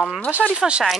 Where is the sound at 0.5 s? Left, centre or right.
Right.